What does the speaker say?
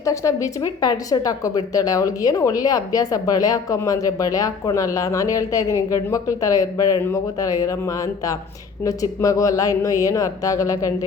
ತಕ್ಷಣ ಬಿಚ್ಬಿಟ್ಟು pant shirt ಹಾಕ್ಕೊಬಿಡ್ತಾಳೆ. ಅವಳಿಗೆ ಏನೋ ಒಳ್ಳೆ ಅಭ್ಯಾಸ, ಬಳೆ ಹಾಕೊಮ್ಮ ಅಂದರೆ ಬಳೆ ಹಾಕ್ಕೊಳಲ್ಲ. ನಾನು ಹೇಳ್ತಾ ಇದ್ದೀನಿ, ಗಂಡು ಮಕ್ಳ ಥರ ಇರಬೇಡ, ಹೆಣ್ಮಗು ಥರ ಇರಮ್ಮ ಅಂತ. ಇನ್ನು ಚಿಕ್ಕ ಮಗು ಅಲ್ಲ, ಇನ್ನೂ ಏನೂ ಅರ್ಥ ಆಗಲ್ಲ ಕಣ್ರಿ.